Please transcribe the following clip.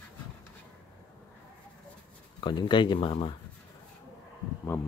Còn những cây gì mà.